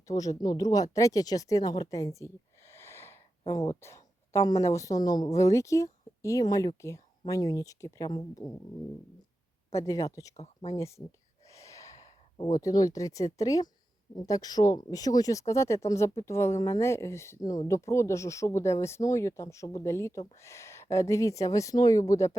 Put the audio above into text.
Теж, ну, друга, третя частина гортензії. От. Там в мене в основному великі і малюки, манюнічки, прямо по дев'яточках, манесеньких. От, і 0,33. Так що хочу сказати, там запитували мене, ну, до продажу, що буде весною, там, що буде літом. Дивіться, весною буде.